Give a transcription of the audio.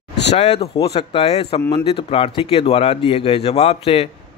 शायद हो सकता है संबंधित प्रार्थी के द्वारा दिए गए जवाब से।